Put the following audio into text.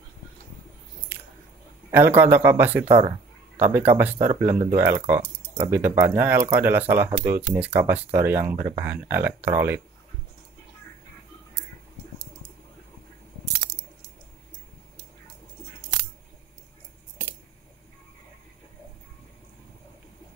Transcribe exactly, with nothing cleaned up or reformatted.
Elko atau kapasitor, tapi kapasitor belum tentu elko. Lebih tepatnya, elko adalah salah satu jenis kapasitor yang berbahan elektrolit.